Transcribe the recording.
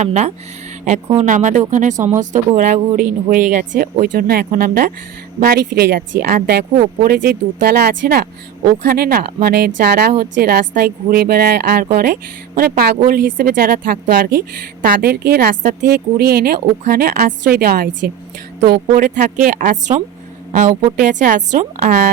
না। এখন আমাদের ওখানে সমস্ত ঘোরাঘুরি হয়ে গেছে, ওই জন্য এখন আমরা বাড়ি ফিরে যাচ্ছি। আর দেখো ওপরে যে দোতলা আছে না, ওখানে না মানে যারা হচ্ছে রাস্তায় ঘুরে বেড়ায় আর করে, মানে পাগল হিসেবে যারা থাকতো আর কি, তাদেরকে রাস্তা থেকে কুড়িয়ে এনে ওখানে আশ্রয় দেওয়া হয়েছে। তো ওপরে থাকে আশ্রম, ওপরটে আছে আশ্রম। আর।